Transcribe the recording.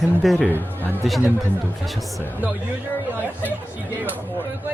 템베를 만드시는 분도 계셨어요. No, usually like she gave us more.